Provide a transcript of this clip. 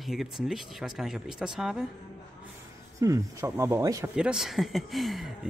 Hier gibt es ein Licht, ich weiß gar nicht, ob ich das habe. Schaut mal bei euch, habt ihr das?